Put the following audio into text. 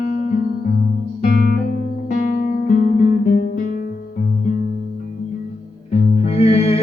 (no speech)